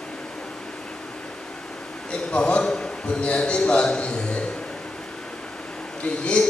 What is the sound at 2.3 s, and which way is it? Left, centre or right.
A man's voice, left.